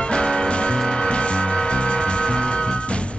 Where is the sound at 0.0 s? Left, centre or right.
Left.